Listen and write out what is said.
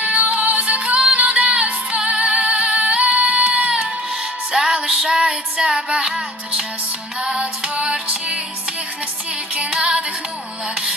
Законодавства. Залишається багато часу на творчість, їх настільки надихнула.